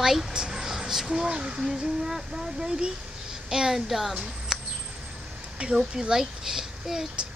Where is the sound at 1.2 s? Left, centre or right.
Right; by 4.1 s centre.